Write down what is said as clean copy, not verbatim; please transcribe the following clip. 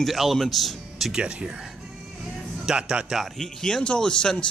The elements to get here. Dot, dot, dot. He ends all his sentences.